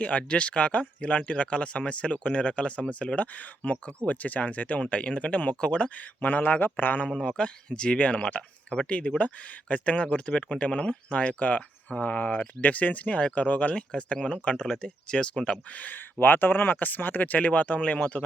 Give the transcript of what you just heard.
Adjust కాక ఇలాంటి రకాల సమస్యలు, కొన్ని రకాల సమస్యలు కూడా మొక్కకు వచ్చే ఛాన్స్ అయితే ఉంటాయి. ఎందుకంటే మొక్క కూడా మనలాగా ప్రాణమున్న ఒక జీవే అనమాట. కాబట్టి ఇది కూడా ఖచ్చితంగా గుర్తుపెట్టుకుంటే మనము ఆ యొక్క డెఫిషియన్సీని, ఆ యొక్క రోగాల్ని ఖచ్చితంగా మనం కంట్రోల్ అయితే చేసుకుంటాం. వాతావరణం అకస్మాత్తుగా చలి వాతావరణంలో ఏమవుతుంది?